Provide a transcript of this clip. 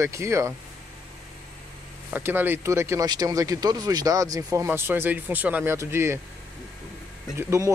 Aqui, ó. Aqui na leitura aqui nós temos aqui todos os dados, informações aí de funcionamento do